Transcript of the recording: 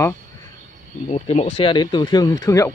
Một cái mẫu xe đến từ thương hiệu.